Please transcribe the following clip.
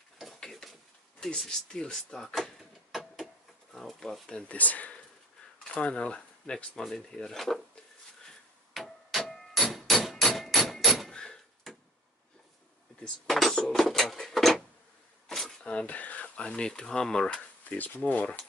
Okay, this is still stuck. How about then this final next one in here? It is also stuck, and I need to hammer this more.